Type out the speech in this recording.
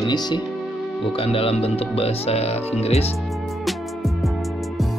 Ini sih, bukan dalam bentuk bahasa Inggris.